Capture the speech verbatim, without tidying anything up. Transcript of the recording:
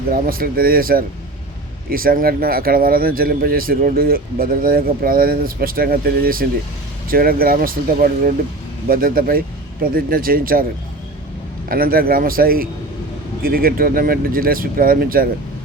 గ్రామస్తులకు తెలియజేశారు. ఈ సంఘటన అక్కడ వాళ్ళందరినీ చలింపజేసి రోడ్డు భద్రత యొక్క ప్రాధాన్యతను స్పష్టంగా తెలియజేసింది. చివరకు గ్రామస్తులతో పాటు రోడ్డు భద్రతపై ప్రతిజ్ఞ చేయించారు. అనంతరం గ్రామస్థాయి క్రికెట్ టోర్నమెంట్ను జిల్లా ఎస్పీ ప్రారంభించారు.